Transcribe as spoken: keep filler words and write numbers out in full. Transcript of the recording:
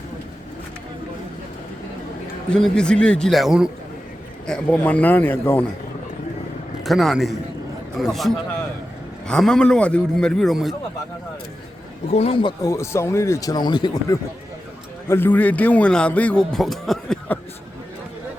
ဒီနေ့ပစ္စည်းလေးကြည့်လိုက်ဟိုတို့အဲအပေါ်မှာနားနေကောင်းတာခဏနေရှုဘာမှမလုပ်ရသေးဘူးဒီမဲ့ပြီးတော့မအကုန်လုံးဟိုအဆောင်လေးတွေခြံတော်လေးဟိုလူတွေအတင်းဝင်လာသေးကိုပေါက်သွား။